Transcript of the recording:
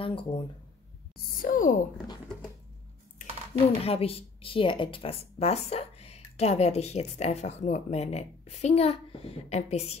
Lang ruhen. So, nun habe ich hier etwas Wasser. Da werde ich jetzt einfach nur meine Finger ein bisschen